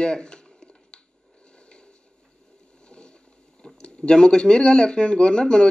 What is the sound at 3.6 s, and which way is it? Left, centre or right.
Speech, left.